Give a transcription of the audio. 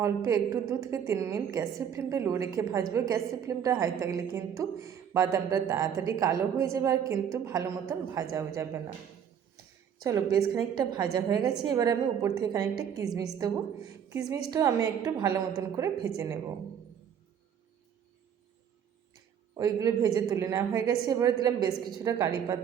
অল্প একটু 2 থেকে 3 মিনিট গ্যাসের ফ্লেমটা লো রেখে ভাজবো। গ্যাসের ফ্লেমটা হাই থাকলে কিন্তু বাদামটা তাড়াতাড়ি কালো হয়ে যাবে আর কিন্তু ভালো মতন ভাজাও যাবে না। চলো বেশ খানিকটা ভাজা হয়ে গেছে। এবার আমি উপর থেকে খানিকটা কিশমিশ দেবো। কিশমিশটাও আমি একটু ভালো মতন করে ভেজে নেব। ওইগুলো ভেজে তুলে নেওয়া হয়ে গেছে। এবারে দিলাম বেশ কিছুটা কারি পাতা।